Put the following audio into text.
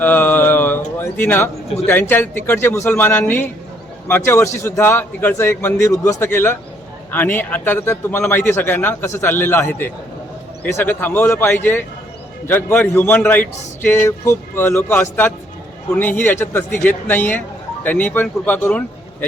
वतीनं त्यांच्या तिकडचे मुसलमानांनी मागच्या वर्षीसुद्धा तिकडचं एक मंदिर उद्ध्वस्त केलं आणि आता तर तुम्हाला माहिती आहे सगळ्यांना कसं चाललेलं आहे ते. हे सगळं थांबवलं पाहिजे. जगभर ह्युमन राईट्सचे खूप लोक असतात, कुणीही याच्यात तसदी घेत नाही आहे. त्यांनी पण कृपा करून.